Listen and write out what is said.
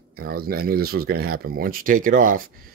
And I knew this was going to happen. Once you take it off,